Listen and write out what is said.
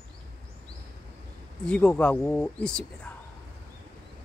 익어가고 있습니다.